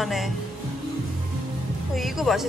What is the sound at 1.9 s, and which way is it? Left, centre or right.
Speech, centre.